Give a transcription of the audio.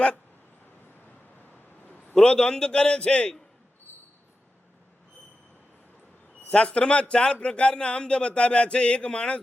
વાત. ક્રોધ અંધ કરે છે. શાસ્ત્રમાં ચાર પ્રકારના અંધ બતાવ્યા છે. એક માણસ.